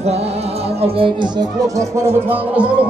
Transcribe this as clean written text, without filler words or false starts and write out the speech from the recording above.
Oké, het is klokslag 12:15. We zijn nog.